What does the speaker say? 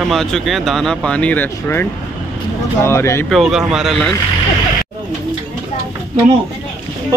हम आ चुके हैं दाना पानी रेस्टोरेंट और यहीं पे होगा हमारा लंच।